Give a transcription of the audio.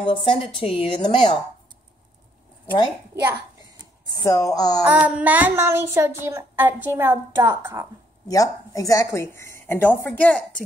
We'll send it to you in the mail. Right? Yeah. So, madmommyshow@gmail.com. Yep, exactly. And don't forget to